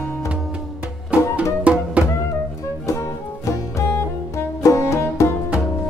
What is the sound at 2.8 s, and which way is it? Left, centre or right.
Music, left.